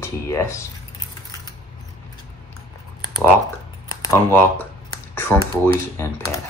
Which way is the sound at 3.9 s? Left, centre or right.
Centre.